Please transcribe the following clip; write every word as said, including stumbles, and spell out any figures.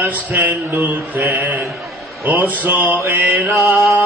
Janzten dute oso era.